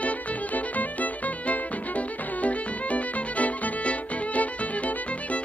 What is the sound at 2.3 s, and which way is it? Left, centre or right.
Violin, left.